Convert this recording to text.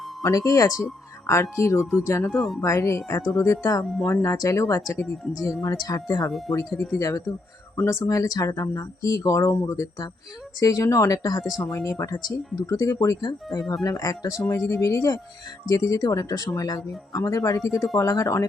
অনেকেই আছে। আর কি রোদ্দুর জানো তো, বাইরে এত রোদের তাপ, মন না চাইলেও বাচ্চাকে মানে ছাড়তে হবে, পরীক্ষা দিতে যাবে তো। অন্য সময় হলে ছাড়তাম না, কি গরম রোদের তাপ। সেই জন্য অনেকটা হাতে সময় নিয়ে পাঠাচ্ছি। 2টো থেকে পরীক্ষা, তাই ভাবলাম একটা সময় যদি বেরিয়ে যায়, যেতে যেতে অনেকটা সময় লাগবে। আমাদের বাড়ি থেকে তো কোলাঘাট অনেক।